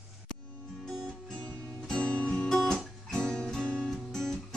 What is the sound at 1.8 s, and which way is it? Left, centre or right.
Music, centre.